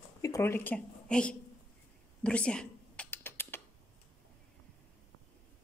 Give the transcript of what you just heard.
И кролики. Эй, друзья!